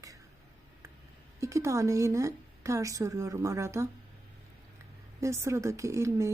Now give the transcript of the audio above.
İki tane yine ters örüyorum arada ve sıradaki ilmeği.